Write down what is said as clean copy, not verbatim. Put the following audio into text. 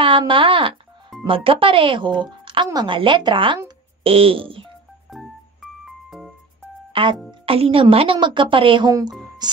Tama! Magkapareho ang mga letrang A. At alin naman ang magkaparehong